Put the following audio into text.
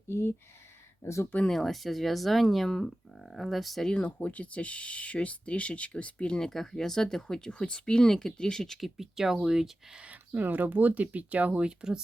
І зупинилася з в'язанням, але все рівно хочеться щось трішечки в спільниках в'язати, хоч спільники трішечки підтягують, ну, роботи, підтягують процес.